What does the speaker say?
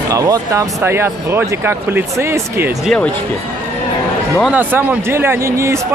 А вот там стоят вроде как полицейские девочки, но на самом деле они не из